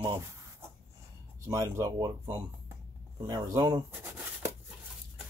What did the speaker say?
Some items I ordered from Arizona.